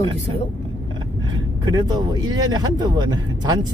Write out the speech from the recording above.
어디 있어요? 그래도 뭐 1년에 한두 번은 잔치.